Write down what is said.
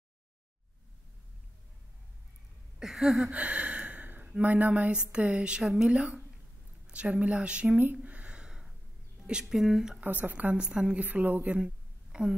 Mein Name ist Sharmila, Sharmila Hashimi. Ich bin aus Afghanistan geflogen. Und